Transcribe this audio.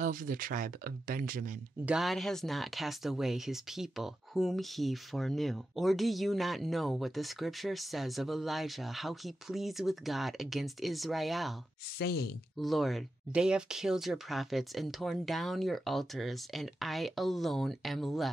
of the tribe of Benjamin. God has not cast away his people, whom he foreknew. Or do you not know what the scripture says of Elijah, how he pleads with God against Israel, saying, Lord, they have killed your prophets and torn down your altars, and I alone am left.